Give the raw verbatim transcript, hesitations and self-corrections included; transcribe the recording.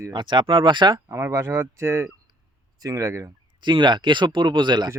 আচ্ছা, আপনার বাসা? আমার বাসা হচ্ছে চিংড়া গ্রাম, চিংড়া, কেশবপুর উপজেলা।